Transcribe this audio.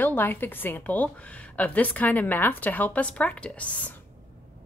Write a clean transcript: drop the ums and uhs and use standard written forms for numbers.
Real-life example of this kind of math to help us practice.